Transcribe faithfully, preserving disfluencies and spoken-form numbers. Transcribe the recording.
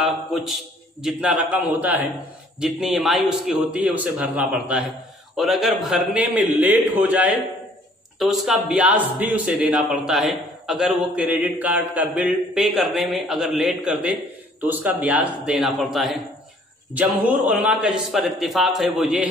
कुछ जितना रकम होता है, जितनी E M I उसकी होती है, उसे भरना पड़ता है। और अगर भरने में लेट हो जाए तो उसका ब्याज भी उसे देना पड़ता है। अगर वो क्रेडिट कार्ड का बिल पे करने में अगर लेट कर दे तो उसका ब्याज देना पड़ता है। जमहूर उलमा का जिस पर इत्तिफाक है वो ये।